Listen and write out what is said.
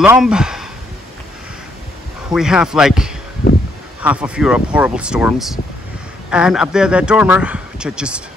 Colombes, we have like half of Europe, horrible storms. And up there, that dormer, which I just